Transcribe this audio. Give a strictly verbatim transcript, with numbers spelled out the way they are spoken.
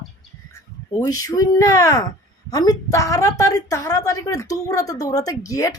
ওই শুন না আমি তাড়াতাড়ি তাড়াতাড়ি করে দৌড়াতে দৌড়াতে গেট।